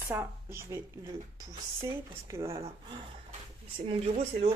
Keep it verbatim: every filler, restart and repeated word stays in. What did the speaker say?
Ça, je vais le pousser parce que voilà, c'est mon bureau, c'est l'horreur.